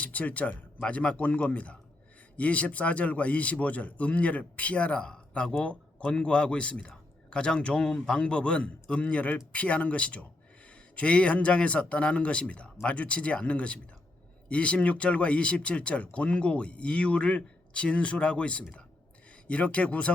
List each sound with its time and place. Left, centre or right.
0.0 s a man's voice: left